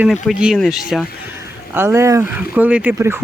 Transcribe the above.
Не подінешся. Але коли ти приходиш,